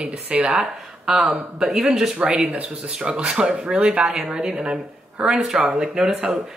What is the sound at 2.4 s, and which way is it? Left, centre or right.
Speech, centre.